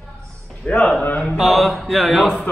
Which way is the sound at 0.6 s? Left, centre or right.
Centre.